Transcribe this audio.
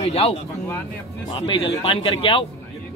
जाओ, वहाँ पे जलपान करके आओ।